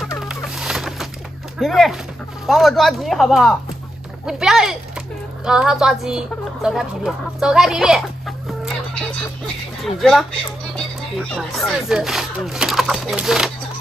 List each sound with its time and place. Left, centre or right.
0.2 s a sound: centre
1.6 s speech: centre
9.9 s speech: centre